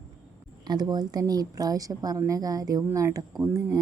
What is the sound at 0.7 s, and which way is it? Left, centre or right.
A woman's voice, right.